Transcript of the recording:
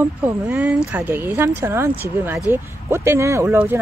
폼폼은 가격이 3,000원. 지금 아직 꽃대는 올라오진